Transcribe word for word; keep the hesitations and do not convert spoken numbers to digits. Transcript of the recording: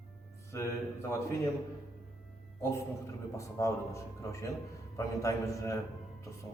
Z załatwieniem osnów, które by pasowały do naszych krosien. Pamiętajmy, że to są